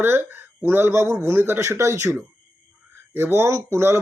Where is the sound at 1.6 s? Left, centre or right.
Right.